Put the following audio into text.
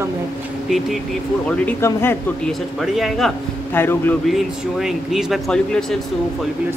कम है, T3 T4 already कम है तो TSH बढ़ जाएगा। थायरोग्लोबुलिन्स जो है increase by follicular sales, तो फॉलिकुलर